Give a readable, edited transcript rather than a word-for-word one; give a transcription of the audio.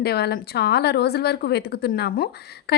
ఉండేవాళ్ళం. చాలా రోజుల వరకు వెతుకుతున్నాము. కానీ